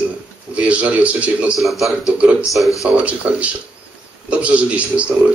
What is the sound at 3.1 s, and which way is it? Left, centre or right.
A man's voice, centre.